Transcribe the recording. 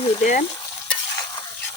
দিবেন।